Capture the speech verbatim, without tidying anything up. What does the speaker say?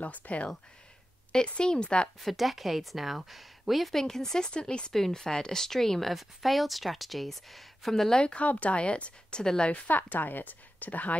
Loss pill. It seems that for decades now, we have been consistently spoon-fed a stream of failed strategies, from the low-carb diet to the low-fat diet to the high